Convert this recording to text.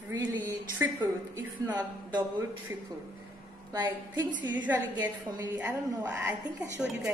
Really tripled, if not double, triple. Like things you usually get for me, I don't know, I think I showed you guys.